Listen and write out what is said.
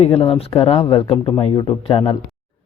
ಈಗೆಲ್ಲ ನಮಸ್ಕಾರ, welcome to my YouTube channel.